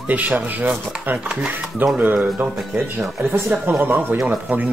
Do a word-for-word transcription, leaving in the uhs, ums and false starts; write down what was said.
Et chargeur inclus dans le, dans le package. Elle est facile à prendre en main, vous voyez, on la prend d'une